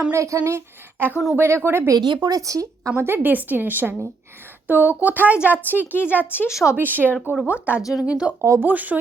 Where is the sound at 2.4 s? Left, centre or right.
Right.